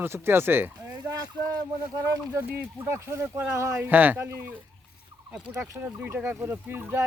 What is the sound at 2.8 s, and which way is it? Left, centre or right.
Speech, right.